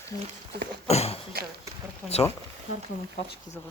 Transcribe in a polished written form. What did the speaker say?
No, to jest od paczki coś dał, jakiś kartonik. Co? Karton od paczki, zobacz.